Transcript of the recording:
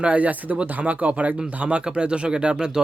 আমরা এই আজকে দেবো ধামাকা অফার, একদম ধামাকা প্রাইস দর্শক। এটা আপনার 10।